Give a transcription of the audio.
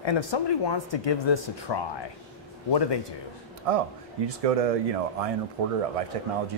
And if somebody wants to give this a try, what do they do? Oh, you just go to, you know, IonReporter at Life Technologies.